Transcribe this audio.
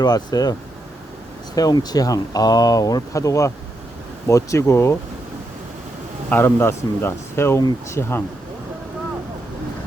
왔어요. 새옹치항. 아, 오늘 파도가 멋지고 아름답습니다. 새옹치항.